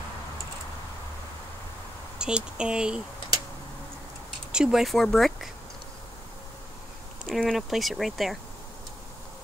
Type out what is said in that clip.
Take a 2x4 brick and I'm going to place it right there.